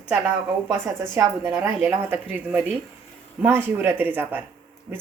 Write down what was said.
चला हो का, उपासाचा साबुदाणा राहिलेला होता फ्रीजमध्ये महाशिवरात्रीचा पार.